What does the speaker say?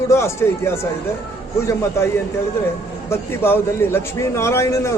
ಕೂಡ ಅಷ್ಟೇ ಇತಿಹಾಸ ಇದೆ. ಪೂಜಮ್ಮ ತಾಯಿ ಅಂತ ಹೇಳಿದ್ರೆ ಭಕ್ತಿ ಭಾವದಲ್ಲಿ ಲಕ್ಷ್ಮೀನಾರಾಯಣನ.